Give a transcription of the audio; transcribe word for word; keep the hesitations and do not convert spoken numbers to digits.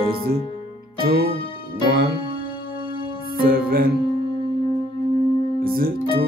You see, two, one, seven. You see, two.